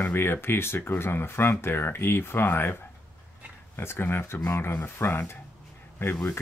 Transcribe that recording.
Going to be a piece that goes on the front there, E5. That's going to have to mount on the front. Maybe we